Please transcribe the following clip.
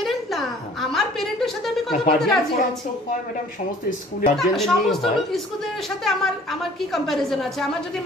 Parent না, আমার পেরেন্টের সাথে আমি কথা বলতে রাজি আছি। হয় ম্যাডাম, সমস্ত স্কুল সমস্ত স্কুলের সাথে আমার কি কম্প্যারিজন আছে? আমার যদি